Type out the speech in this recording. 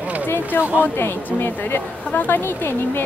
全長5.1メートル、幅が2.2メー